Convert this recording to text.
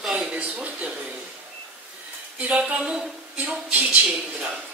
Պահին ես որտեղ էի։ Իրականում իրոք քիչ էին դրանք։